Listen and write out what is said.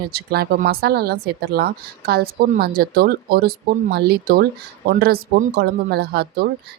வச்சுக்கலாம். இப்போ மசாலாலாம் சேர்த்துடலாம். 1/4 ஸ்பூன் மஞ்சத்தூள், 1 ஸ்பூன் மல்லித்தூள், 1.5 ஸ்பூன் குழம்பு மிளகாத்தூள்.